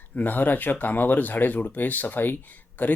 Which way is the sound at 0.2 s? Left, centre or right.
Left.